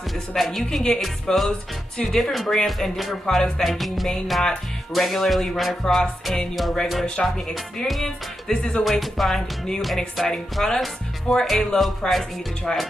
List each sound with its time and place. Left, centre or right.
0.4 s music: centre
2.3 s music: centre
7.2 s music: centre
7.7 s music: centre
10.5 s speech: centre
11.4 s music: centre